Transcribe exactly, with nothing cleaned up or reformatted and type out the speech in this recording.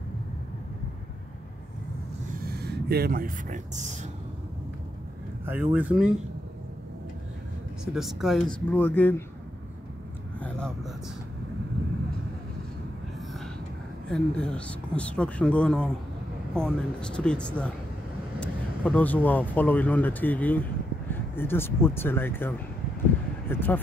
Yeah, my friends, are you with me? See, the sky is blue again. I love that. And there's construction going on, on in the streets there. For those who are following on the T V, they just put uh, like a, a traffic.